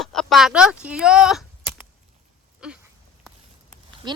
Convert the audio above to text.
เอาปากเด้อขี่โย วิ